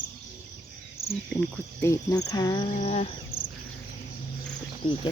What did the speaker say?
นี่เป็นกุฏินะคะ กุฏิจะ